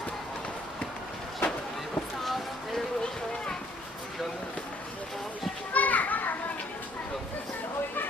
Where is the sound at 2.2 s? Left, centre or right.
Centre.